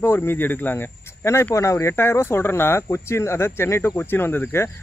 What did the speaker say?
ஒரு மீதி எடுக்கலாங்க. ஏன்னா இப்போ நான் ஒரு 8000 ரூபா சொல்கிறேன்னா கொச்சின், அதாவது சென்னை டு கொச்சின் வந்ததுக்கு.